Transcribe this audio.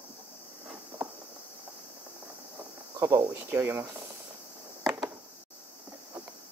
カバーを引き上げます。